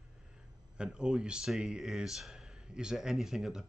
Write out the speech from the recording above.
And all you see is there anything at the